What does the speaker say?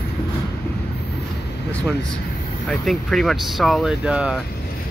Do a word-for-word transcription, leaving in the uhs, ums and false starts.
This one's, I think, pretty much solid uh,